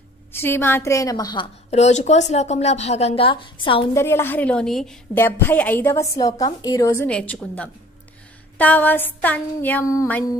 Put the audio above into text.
శ్రీమాత్రే నమః. రోజుకో శ్లోకంలో భాగంగా సౌందర్యలహరిలోని 75వ శ్లోకం ఈరోజు నేర్చుకుందాం. తవస్తన్యం.